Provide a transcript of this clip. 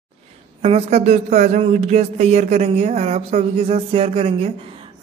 नमस्कार दोस्तों, आज हम व्हीट ग्रास तैयार करेंगे और आप सभी के साथ शेयर करेंगे।